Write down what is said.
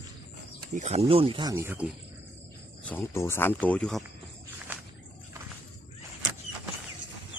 มีขันโยนอยู่ทางนี้ครับนี่ สองตัวสามตัวอยู่ครับ